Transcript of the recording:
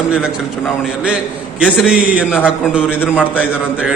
Election ಚುನಾವಣೆಯಲ್ಲಿ ಕೇಸರಿಯನ್ನು ಹಾಕೊಂಡು ಇವರು ಇದನ್ನು ಮಾಡ್ತಾ ಇದ್ದಾರೆ ಅಂತ ಹೇಳಿ.